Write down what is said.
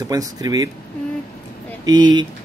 Se pueden suscribir. Y